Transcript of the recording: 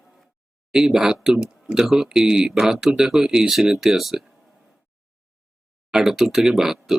এই 72 দেখো, এই 72 দেখো এই শ্রেণীতে আছে, 78 থেকে 72।